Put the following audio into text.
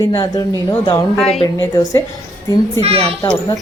ಏನಾದರೂ ನೀನು ದಾವಣಗೆರೆ ಬೆಣ್ಣೆ ದೋಸೆ ತಿನ್ಸಿದ್ಯಾ ಅಂತ ಅವ್ರನ್ನ.